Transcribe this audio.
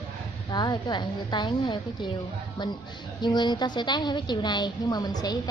Đó thì các bạn sẽ tán theo cái chiều mình, nhiều người người ta sẽ tán theo cái chiều này, nhưng mà mình sẽ.